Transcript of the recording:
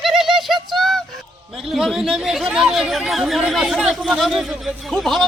করে এসেছো। মেঘলি ভাবি, নেমে এসো, নেমে এসো, তোমাকে নেমে এসো, খুব ভালো।